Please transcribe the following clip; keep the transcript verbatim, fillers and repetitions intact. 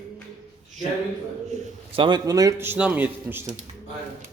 Gel lütfen. Samet, bunu yurt dışından mı getirtmiştin? Aynen.